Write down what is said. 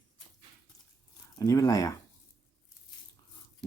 อันนี้เป็นอะไรอ่ะ